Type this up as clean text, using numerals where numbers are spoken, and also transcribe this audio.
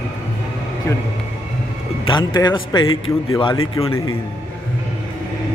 क्यों नहीं? धनतेरस पे ही क्यों, दिवाली क्यों नहीं?